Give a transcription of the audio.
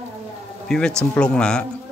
Wiwit cemplungna.